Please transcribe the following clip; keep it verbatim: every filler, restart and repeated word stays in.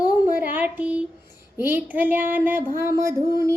मराठी. इथल्या नभामधून.